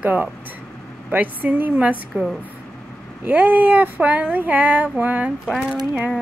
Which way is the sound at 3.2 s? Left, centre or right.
Right.